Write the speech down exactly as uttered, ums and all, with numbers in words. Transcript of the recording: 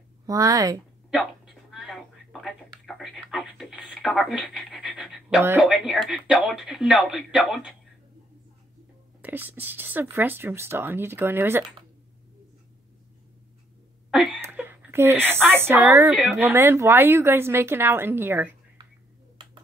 Why? Don't. No. I've been scarred. I've been scarred. Don't What? go in here. Don't. No. Don't. There's it's just a restroom stall. I need to go in there. Is it? Okay, I sir, told you. Woman, why are you guys making out in here?